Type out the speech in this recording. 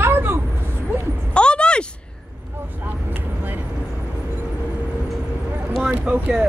Power move. Sweet. Oh, nice. Oh, stop. Come on, Poke.